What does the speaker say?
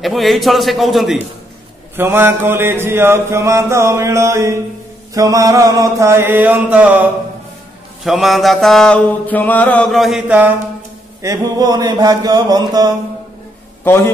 ଏବଂ ଏଇ ଛଳ ସେ କହୁଛନ୍ତି, କ୍ଷମା କଲେ ଝିଅ କ୍ଷମା ତ ମିଳଇ, କ୍ଷମାର ନଥାଏ ଅନ୍ତ। କ୍ଷମାଦାତା ଆଉ କ୍ଷମାର ଗ୍ରହୀତା ଏ ଭୁବନେ ଭାଗ୍ୟବନ୍ତ। କହି।